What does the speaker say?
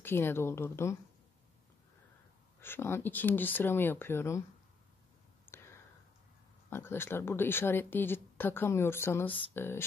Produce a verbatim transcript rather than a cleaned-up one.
Yine doldurdum. Şu an ikinci sıramı yapıyorum. Arkadaşlar, burada işaretleyici takamıyorsanız.